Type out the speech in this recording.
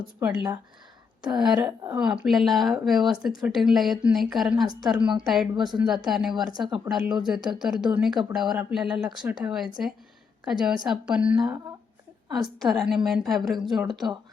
पडला तर आपल्याला व्यवस्थित फिटिंगला येत नाही, कारण अस्तर मग टाईट बसून जातं आणि वरचा कपडा लूज येतो. तर दोन्ही कपड्यावर आपल्याला लक्ष ठेवायचं आहे का ज्यावेळेस आपण अस्तर आणि मेन फॅब्रिक जोडतो.